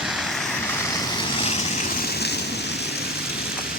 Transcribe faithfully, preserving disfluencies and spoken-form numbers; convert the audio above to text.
(no speech)